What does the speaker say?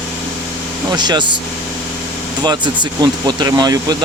Ну, зараз 20 секунд потримаю педаль.